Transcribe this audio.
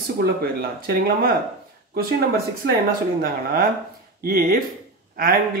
6க்குள்ளே போயிடலாம். சரிங்களாம்மா? Question number 6ல் என்ன சொல்லியிருந்தாங்கன்னா, if angle